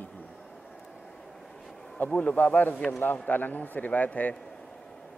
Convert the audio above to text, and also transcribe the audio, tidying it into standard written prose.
अबू लुबाबा रज़ी अल्लाह तआला अन्हु से रिवायत है।